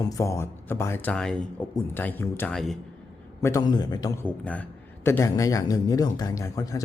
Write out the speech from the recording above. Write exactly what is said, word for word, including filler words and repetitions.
Comfort สบายใจ อบอุ่นใจฮิวใจ ไม่ต้องเหนื่อยไม่ต้องทุกข์นะ แต่อย่างในอย่างหนึ่งในเรื่องของการงานค่อนข้างจะ